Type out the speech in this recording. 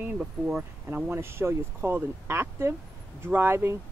Before, and I want to show you. It's called an active driving